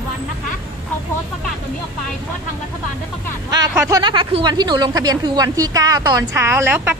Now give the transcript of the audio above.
วันนะคะเขาโพสต์ประกาศตัวนี้ออกไปเพราะว่าทางรัฐบาลได้ประกาศว่า ขอโทษนะคะ คือวันที่หนูลงทะเบียนคือวันที่ 9 ตอนเช้าแล้วประ